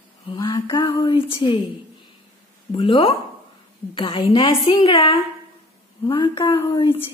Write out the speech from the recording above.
વાંકા હોય છે. બોલો, ગાયના શિંગડા વાંકા હોય છે.